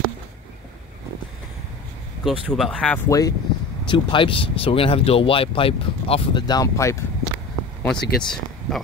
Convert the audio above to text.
Goes to about halfway, two pipes. So we're gonna have to do a Y pipe off of the down pipe once it gets about